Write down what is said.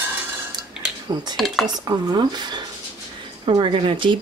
We'll take this off and we're going to